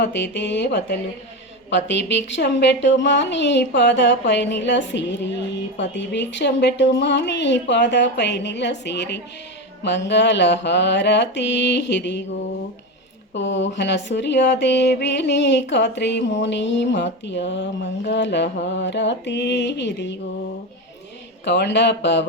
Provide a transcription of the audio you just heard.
దేవతలు పతి భిక్షం పెట్టుమని పాదపై నిలసిరి, పతి భిక్షం పెట్టుమని పాదపై నిలసిరి. మంగళహారతి ఇదిగో. ఓ హన సూర్యాదేవిని కాత్రి ముని మత్య మంగళహారతి ఇదిగో. కౌండప.